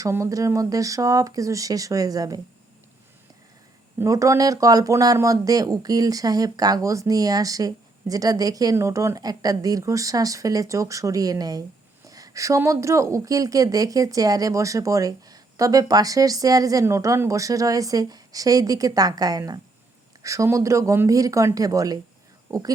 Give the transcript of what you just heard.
সমুদ্রের মধ্যে সব কিছু শেষ হয়ে যাবে। নোটনের কল্পনার মধ্যে উকিল সাহেব কাগজ নিয়ে আসে, যেটা দেখে নোটন একটা দীর্ঘশ্বাস ফেলে চোখ সরিয়ে নেয়। সমুদ্র উকিলকে দেখে চেয়ারে বসে পড়ে, তবে পাশের চেয়ারে যে নোটন বসে রয়েছে সেই দিকে তাকায় না। সমুদ্র গম্ভীর কণ্ঠে বলে, উকিল।